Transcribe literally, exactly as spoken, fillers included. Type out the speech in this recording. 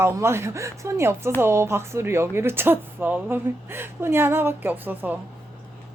엄마가 손이 없어서 박수를 여기로 쳤어. 손이 하나밖에 없어서.